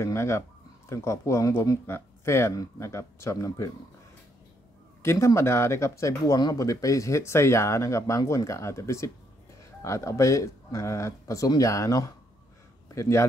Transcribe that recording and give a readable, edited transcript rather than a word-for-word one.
นะครับ ทั้งครอบครัวของผมกับแฟนนะครับ ชอบน้ำผึ้ง กินธรรมดาเลยครับ ใส่บ่วง บ่ได้ไปเฮ็ดใส่ยานะครับ บางคนก็อาจจะไปซิบ อาจเอาไปผสมยาเนาะ เฮ็ดยา